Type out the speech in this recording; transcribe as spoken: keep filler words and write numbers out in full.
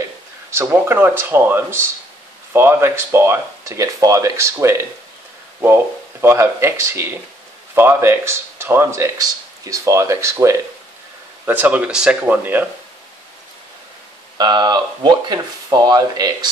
So what can I times five x by to get five x squared? Well, if I have x here, five x times x gives five x squared. Let's have a look at the second one now. Uh, what can five x